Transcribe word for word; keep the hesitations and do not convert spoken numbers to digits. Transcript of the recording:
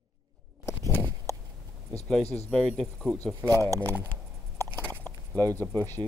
This place is very difficult to fly. I mean, loads of bushes.